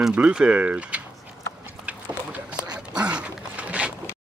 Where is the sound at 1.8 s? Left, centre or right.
Centre.